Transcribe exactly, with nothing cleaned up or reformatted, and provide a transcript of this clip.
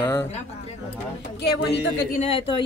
Qué bonito que tiene de todo.